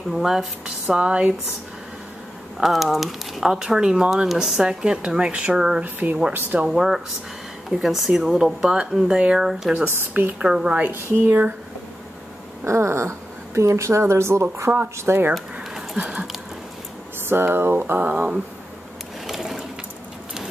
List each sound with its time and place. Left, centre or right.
0.1 s speech: centre
0.8 s speech: centre
2.6 s speech: centre; by 6.7 s right
6.7 s speech: centre
10.8 s speech: right
12.6 s a woman's voice: right
15.3 s a sound: centre
16.0 s speech: right
17.3 s speech: right
17.9 s speech: right
19.2 s sewing machine: centre